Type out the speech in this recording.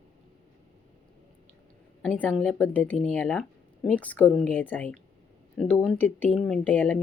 आणि चांगल्या पद्धतीने याला मिक्स करून घ्यायचं आहे. 2 ते 3 मिनटं याला.